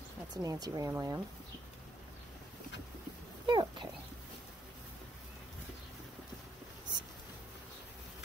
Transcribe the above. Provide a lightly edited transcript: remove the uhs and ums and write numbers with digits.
That's a Nancy Ramlam. You're okay.